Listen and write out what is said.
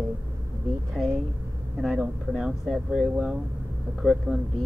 Vitae, and I don't pronounce that very well. A curriculum.